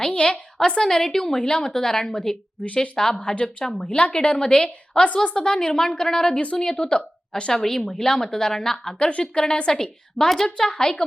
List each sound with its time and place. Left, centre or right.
0.0 s a woman's voice: left
0.8 s a woman's voice: centre
3.8 s a woman's voice: left
7.6 s a woman's voice: centre
9.0 s a woman's voice: left
10.2 s a woman's voice: centre